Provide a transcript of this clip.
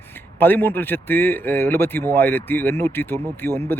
13,73,899.